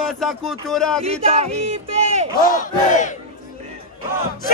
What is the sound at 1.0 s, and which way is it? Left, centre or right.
Music, centre.